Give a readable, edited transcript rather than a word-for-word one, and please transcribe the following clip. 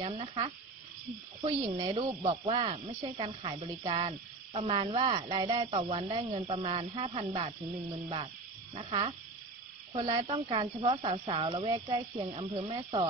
ย้ำนะคะ ผู้หญิงในรูปบอกว่าไม่ใช่การขายบริการ ประมาณว่ารายได้ต่อวันได้เงินประมาณ 5,000 บาทถึง 10,000 บาทนะคะ คนร้ายต้องการเฉพาะสาวๆละแวกใกล้เคียงอำเภอแม่สอด